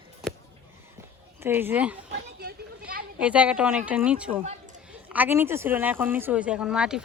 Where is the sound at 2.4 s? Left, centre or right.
Right.